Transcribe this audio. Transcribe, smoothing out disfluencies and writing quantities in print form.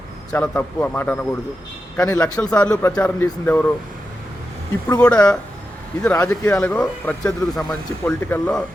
చాలా తప్పు, ఆ మాట అనకూడదు. కానీ లక్షల సార్లు ప్రచారం చేసింది ఎవరు? ఇప్పుడు కూడా ఇది రాజకీయాలకు ప్రత్యర్థులకు సంబంధించి పొలిటికల్లో.